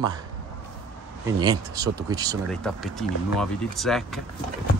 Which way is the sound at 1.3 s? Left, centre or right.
Centre.